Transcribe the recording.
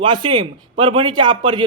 वाशिम, परभणीचे अप्पर.